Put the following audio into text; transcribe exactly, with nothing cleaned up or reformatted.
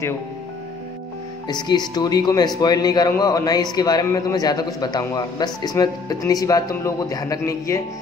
हो। इसकी स्टोरी को मैं स्पॉइल नहीं करूंगा और ना ही इसके बारे में मैं तुम्हें ज़्यादा कुछ बताऊंगा। बस इसमें इतनी सी बात तुम लोगों को ध्यान रखने की है।